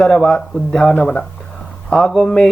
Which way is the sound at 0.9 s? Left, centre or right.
Left.